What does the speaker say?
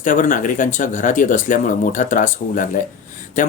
रस्त्यावर नागरिकांच्या घरात येत असल्यामुळे मोठा त्रास होऊ लागलाय.